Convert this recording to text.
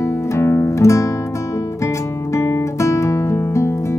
(no speech)